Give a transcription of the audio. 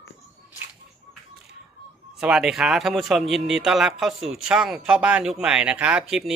สวัสดีครับท่านผู้ชมยินดีต้อนรับเข้าสู่ช่องพ่อบ้านยุคใหม่นะครับคลิปนี้